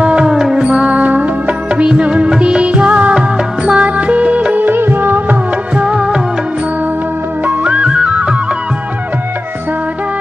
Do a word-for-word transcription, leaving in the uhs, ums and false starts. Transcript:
মা বিনন্দিয়া।